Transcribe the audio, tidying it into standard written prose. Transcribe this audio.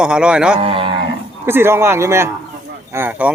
500เนาะ ก็สีทองว่างอยู่ไหม ท้อง